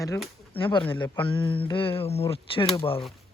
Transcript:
ഞാൻ പറഞ്ഞില്ലേ പണ്ട് മുറിച്ചൊരു ഭാഗം.